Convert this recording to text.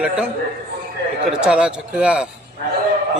వెళ్ళటం ఇక్కడ చాలా చక్కగా.